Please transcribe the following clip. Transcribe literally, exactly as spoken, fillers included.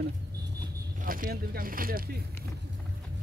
আপনি আমি চলে আসি।